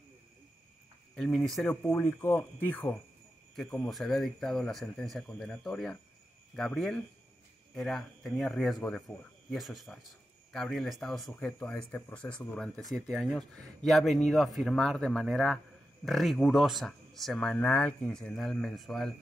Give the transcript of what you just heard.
El Ministerio Público dijo que como se había dictado la sentencia condenatoria, Gabriel tenía riesgo de fuga, y eso es falso. Gabriel ha estado sujeto a este proceso durante 7 años y ha venido a firmar de manera rigurosa, semanal, quincenal, mensual.